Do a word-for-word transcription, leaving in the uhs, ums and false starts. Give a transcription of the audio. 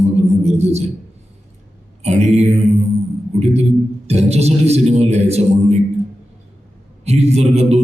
करणं गरजेचं आहे आणि अं, कुठेतरी त्यांच्यासाठी सिनेमा लिहायचा म्हणून एक हीच जर का दोन.